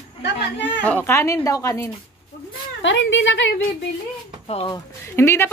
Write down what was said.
Tama na. Oo, kanin daw, kanin. Para hindi na kayo bibili. Oo. Hindi na.